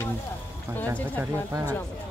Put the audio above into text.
บางจานก็จะเรียกว่า